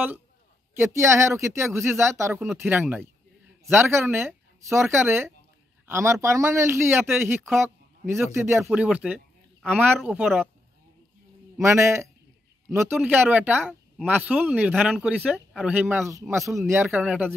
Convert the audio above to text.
কেতিয়া আহে আৰু কেতিয়া গুচি যায় তাৰ কোনো থিৰাং নাই। যাৰ কাৰণে চৰকাৰে আমাৰ পাৰ্মানেণ্টলি ইয়াতে শিক্ষক নিযুক্তি দিয়াৰ পৰিৱৰ্তে আমাৰ ওপৰত মানে নতুনকৈ আৰু এটা মাচুল নিৰ্ধাৰণ কৰিছে আৰু সেই মাচুল নিয়াৰ কাৰণে এটা।